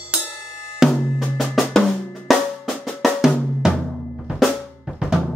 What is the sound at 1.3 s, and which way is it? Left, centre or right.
Drum, centre.